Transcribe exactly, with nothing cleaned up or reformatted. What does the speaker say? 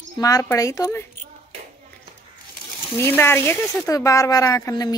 मार पड़ेगी तो मैं। नींद आ रही है कैसे तो बार बार आंख ने।